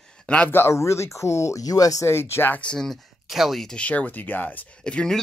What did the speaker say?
And I've got a really cool USA Jackson Kelly to share with you guys. If you're new to